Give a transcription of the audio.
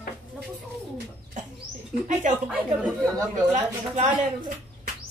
Lapos oh. Ay, saw. Planner.